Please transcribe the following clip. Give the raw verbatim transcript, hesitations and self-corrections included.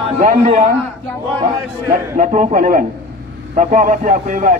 Zambia natumfwane bani takwaba fyakweba.